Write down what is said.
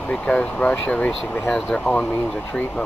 Because Russia basically has their own means of treatment.